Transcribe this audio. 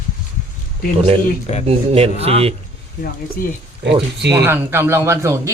เด่น ตัวเน้น สี่ เน้นสี่ พี่น้อง FC โอ้ย 84 หันกำลังวันศุกร์